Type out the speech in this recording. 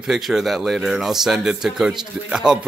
Picture of that later, and I'll send it to Coach. I'll